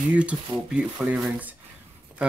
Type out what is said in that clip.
Beautiful, beautiful earrings.